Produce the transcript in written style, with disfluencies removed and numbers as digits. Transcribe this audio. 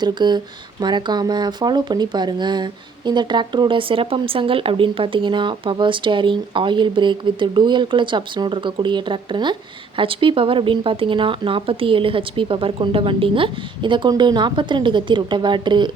இருக்கு. மறக்காமல் ஃபாலோ பண்ணி பாருங்கள். இந்த டிராக்டரோட சிறப்பம்சங்கள் அப்படின்னு பார்த்தீங்கன்னா power steering, oil brake with dual clutch ஆப்ஷனோடு இருக்கக்கூடிய டிராக்டருங்க. ஹெச்பி பவர் அப்படின்னு பார்த்தீங்கன்னா 47 ஹெச்பி பவர் கொண்ட வண்டிங்க. இதை கொண்டு 42 கத்தி ரொட்டவேட்ரு.